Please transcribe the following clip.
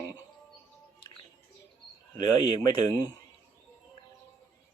เหลืออีกไม่ถึง